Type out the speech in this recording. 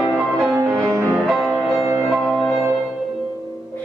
(no speech)